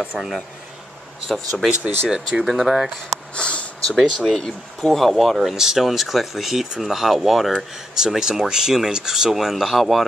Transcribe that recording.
For him to stuff. So basically, you see that tube in the back? So basically, you pour hot water, and the stones collect the heat from the hot water, so it makes it more humid. So when the hot water